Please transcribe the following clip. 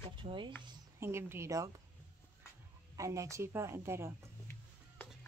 Stuffed toys and give them to your dog, and they're cheaper and better.